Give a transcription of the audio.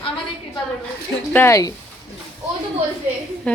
আমাদের কৃপা করুন। তাই। ও তো বলছে।